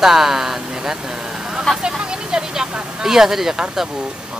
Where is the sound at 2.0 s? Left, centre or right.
Right.